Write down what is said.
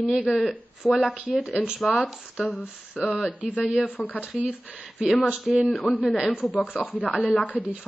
Nägel vorlackiert in schwarz. Das ist dieser hier von Catrice. Wie immer stehen unten in der Infobox auch wieder alle Lacke, die ich